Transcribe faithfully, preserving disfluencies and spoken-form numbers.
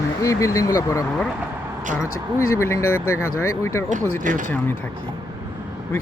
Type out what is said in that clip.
এই বিল্ডিংগুলো বরাবর, আর হচ্ছে ওই যে বিল্ডিংটা দেখা যায় ওইটার অপোজিটে হচ্ছে আমি থাকি।